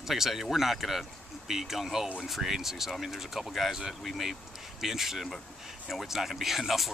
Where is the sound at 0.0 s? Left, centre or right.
Centre.